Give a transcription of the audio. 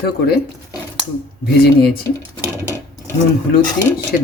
করে একটু ভেজে নিয়েছি, নুন হলুদ দিয়ে।